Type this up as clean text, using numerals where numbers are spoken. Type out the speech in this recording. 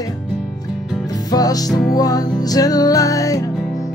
The first ones in line.